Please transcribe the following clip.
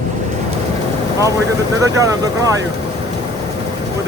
Мабуть, не дотягнемо до краю.